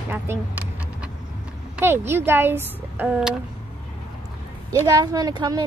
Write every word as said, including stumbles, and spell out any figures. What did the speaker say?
Nothing. Hey, you guys, uh, you guys wanna come in?